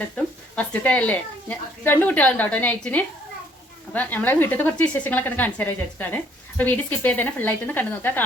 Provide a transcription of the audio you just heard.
എത്തും. ഫസ്റ്റത്തെ അല്ലേ, രണ്ട് കുട്ടികളുണ്ടാവും കേട്ടോ നൈറ്റിന്. അപ്പൊ നമ്മളെ വീട്ടിലത്തെ കുറച്ച് വിശേഷങ്ങളൊക്കെ ഒന്ന് കാണിച്ചു തരാൻ വിചാരിച്ചിട്ടാണ്. അപ്പൊ വീഡിയോ സ്കിപ്പ് ചെയ്ത് തന്നെ ഫുള്ളായിട്ടൊന്ന് കണ്ടു നോക്കാം.